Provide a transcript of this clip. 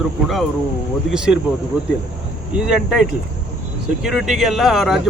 ಕೂಡ ಅವರು ಒದಗಿಸಿರ್ಬೋದು, ಗೊತ್ತಿಲ್ಲ. Is entitled. ಸೆಕ್ಯೂರಿಟಿಗೆಲ್ಲ ರಾಜ್ಯ.